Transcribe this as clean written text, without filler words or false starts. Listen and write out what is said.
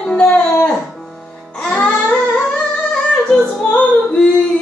I just wanna be.